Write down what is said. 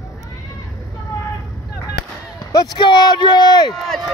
Let's go, Audrey!